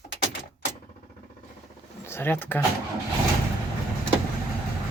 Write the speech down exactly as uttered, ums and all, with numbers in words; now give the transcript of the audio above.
Зарядка.